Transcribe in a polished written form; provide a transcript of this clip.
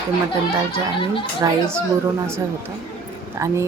ते मटन दालचा आणि राईस भरून असा होता. आणि.